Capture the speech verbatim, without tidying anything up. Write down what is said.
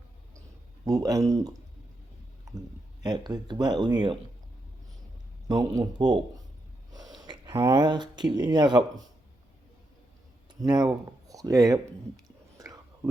บูอัง แอบคือบ้านตรงนี้ครับ น้องมโพก หาคลิปนี้ครับ น่าเลยครับ.